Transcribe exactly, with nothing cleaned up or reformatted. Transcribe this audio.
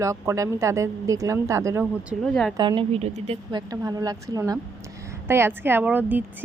Blog করে, আমি তাদের দেখলাম তাদেরও হচ্ছিলো, যার কারণে ভিডিও দিতে খুব একটা ভালো লাগছিল না, তাই আজকে আবারও দিচ্ছি।